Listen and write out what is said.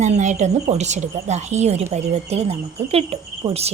നന്നായിട്ടൊന്ന് പൊടിച്ചെടുക്കുക. ദാ ഈ ഒരു പരുവത്തിൽ നമുക്ക് കിട്ടും പൊടിച്ച്.